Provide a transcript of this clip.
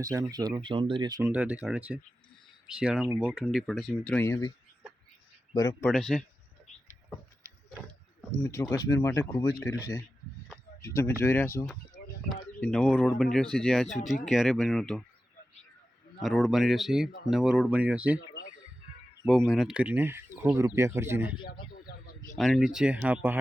સૌંદર્ય સુંદર દેખાડે છે. શિયાળામાં બહુ ઠંડી પડે છે મિત્રો, અહીંયા બી બરફ પડે છે મિત્રો. કાશ્મીર માટે ખૂબ જ કર્યું છે. જો તમે જોઈ રહ્યા છો, એ નવો રોડ બની રહ્યો છે, જે આજ સુધી ક્યારેય બન્યો નહોતો. આ રોડ બની રહ્યો છે, નવો રોડ બની રહ્યો છે, બહુ મહેનત કરીને, ખૂબ રૂપિયા ખર્ચીને. અને નીચે આ પહાડ.